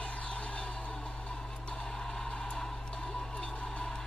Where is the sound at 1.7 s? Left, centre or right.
Centre.